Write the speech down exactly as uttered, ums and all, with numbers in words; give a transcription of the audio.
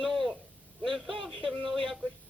Ну, не зовсім, ну якось.